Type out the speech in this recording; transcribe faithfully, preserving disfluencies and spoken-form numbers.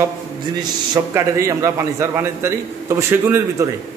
সব জিনিস সব কাঠেরই আমরা ফার্নিচার বানাতে পারি, তবে সেগুনের ভিতরে।